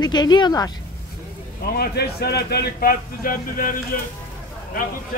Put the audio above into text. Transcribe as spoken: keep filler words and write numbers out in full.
Geliyorlar. Domates, salatalık, patlıcan, biber, üzüm. Yakup.